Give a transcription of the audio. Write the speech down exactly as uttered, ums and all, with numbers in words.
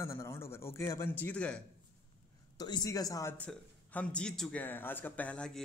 था ना round over. Okay, अपन जीत गए। तो इसी के साथ हम जीत चुके हैं आज का पहला गेम।